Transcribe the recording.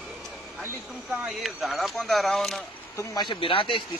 आनी तुमकां हे झाडां पोंदा रावन तुमकां मातशें भिरांत.